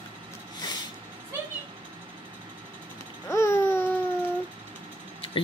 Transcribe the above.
Are